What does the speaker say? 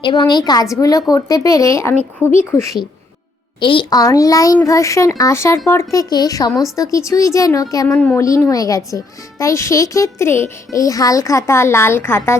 এবং এই কাজগুলো করতে পেরে আমি খুবই খুশি। এই অনলাইন ভার্সন আসার পর থেকে সমস্ত কিছুই যেন কেমন মলিন হয়ে গেছে। তাই সেক্ষেত্রে এই হালখাতা, লাল খাতা।